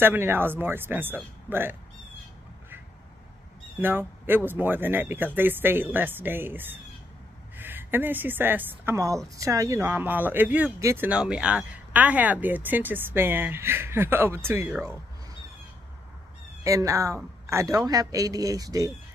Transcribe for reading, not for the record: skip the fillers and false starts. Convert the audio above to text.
$70 more expensive, but no, it was more than that because they stayed less days. And then she says, I'm all, child, you know, I'm all, if you get to know me, I have the attention span of a 2-year-old. And I don't have ADHD.